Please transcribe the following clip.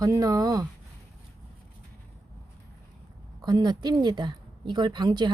건너뜁니다. 이걸 방지하기.